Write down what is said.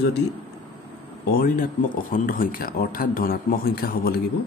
যদি অঋণাত্মক অখণ্ড সংখ্যা অৰ্থাৎ ধনাত্মক সংখ্যা হ'ব লাগিব।